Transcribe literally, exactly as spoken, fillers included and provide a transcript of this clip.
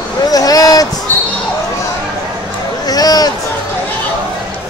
Clear the hands. Clear your hands.